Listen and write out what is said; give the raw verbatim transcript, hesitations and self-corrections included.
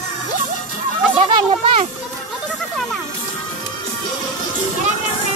Dagan niyo pa. Hindi ko kasi alam.